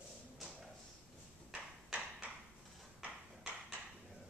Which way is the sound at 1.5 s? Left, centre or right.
Right.